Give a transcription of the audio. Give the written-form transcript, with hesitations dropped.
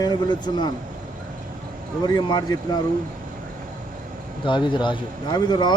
నేను వెళ్ళొచ్చున్నాను. ఎవరు ఈ మాట చెప్పినారు? దావీదు రాజు. దావీదు.